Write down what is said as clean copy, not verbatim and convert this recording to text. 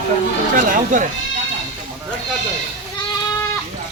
ચાલ, આવું કરે.